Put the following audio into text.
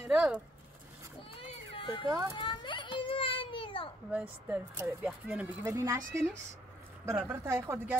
رو. سکا؟ وستر خره. بیا، یعنی بگی ولی نشکنیش. برا، برا تا یه خورده دیگه.